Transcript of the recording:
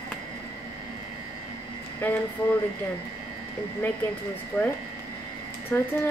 And then fold it again and make it into a square. Tighten.